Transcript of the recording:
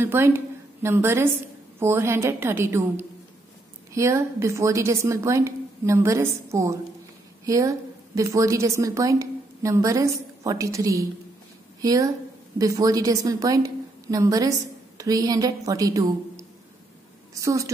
Point number is 432. Here before the decimal point number is 4. Here before the decimal point number is 43. Here before the decimal point number is 342. So